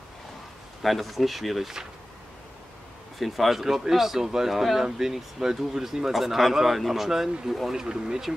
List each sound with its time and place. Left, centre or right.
0.8 s speech: centre
3.2 s speech: centre
7.8 s speech: centre